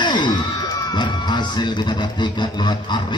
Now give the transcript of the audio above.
Berhasil kita nantikan lewat Ari.